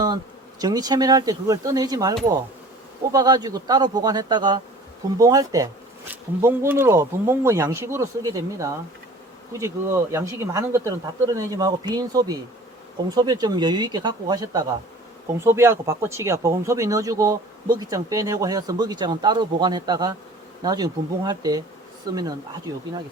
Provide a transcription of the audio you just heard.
정리 채밀할 때 그걸 떠내지 말고 뽑아가지고 따로 보관했다가 분봉할 때 분봉군 양식으로 쓰게 됩니다. 굳이 그거 양식이 많은 것들은 다 떨어내지 말고 빈 소비, 공소비를 좀 여유있게 갖고 가셨다가 공소비하고 바꿔치기 하고 공소비 넣어주고 먹이장 빼내고 해서 먹이장은 따로 보관했다가 나중에 분봉할 때 쓰면은 아주 요긴하게.